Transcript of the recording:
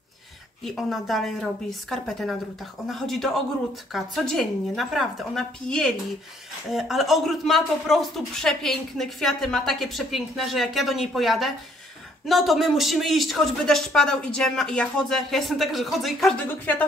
I ona dalej robi skarpety na drutach. Ona chodzi do ogródka codziennie, naprawdę. Ona pieli. Ale ogród ma po prostu przepiękny, kwiaty ma takie przepiękne, że jak ja do niej pojadę, no to my musimy iść, choćby deszcz padał, idziemy. I ja chodzę, ja jestem taka, że chodzę i każdego kwiata.